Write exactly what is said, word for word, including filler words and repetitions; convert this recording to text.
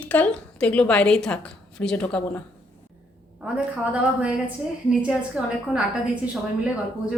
শীতকাল তো এগুলো বাইরেই থাক, ফ্রিজে ঢোকাবো না। আমাদের খাওয়া দাওয়া হয়ে গেছে। নিচে আজকে অনেকক্ষণ আড্ডা দিয়েছি, সবাই মিলে গল্প গুজব।